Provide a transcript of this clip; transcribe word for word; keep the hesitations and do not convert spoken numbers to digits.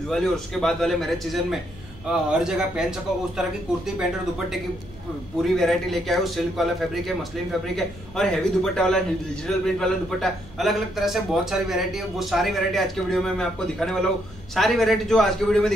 दिवाली और उसके बाद वाले मैरिज सीजन में हर जगह पहन सको उस तरह की कुर्ती, पैंट और दुपट्टे की पूरी वैरायटी लेके आया हूँ। सिल्क वाला फैब्रिक है, मसलिन फैब्रिक है और हैवी दुपट्टा वाला, डिजिटल प्रिंट वाला दुपट्टा, अलग अलग तरह से बहुत सारी वैरायटी है। वो सारी वैरायटी आज के वीडियो में मैं आपको दिखाने वाला हूँ। सारी वैरायटी जो आज के वीडियो में।